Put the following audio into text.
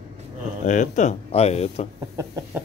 Это? А это?